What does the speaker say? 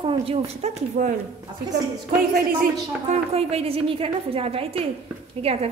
Quand on dit, on ne sait pas qu'ils volent. C'est comme quand ils voient les ennemis quand même, il faut dire la vérité. Regarde.